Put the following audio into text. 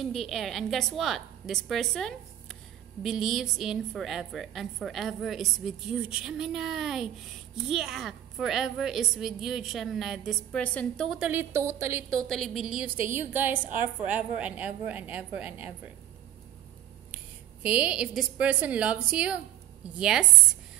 In the air. And guess what? This person believes in forever, and forever is with you, Gemini. Yeah, forever is with you, Gemini. This person totally, totally, totally believes that you guys are forever and ever and ever and ever. Okay, if this person loves you, yes.